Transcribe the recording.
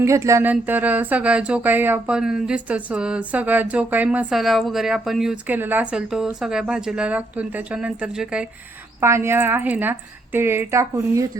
घेतल्यानंतर सगळा जो काही आपण दिसतोच, सगळा जो काही मसाला वगैरे आपण यूज केलेला असेल तो सगळ्या भाजीला लागतो. आणि त्याच्यानंतर जे काही पाणी आहे ना ते टाकून घेतलं.